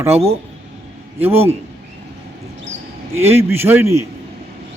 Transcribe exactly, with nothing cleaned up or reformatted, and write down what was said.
ঘটাবো এবং এই বিষয় নিয়ে।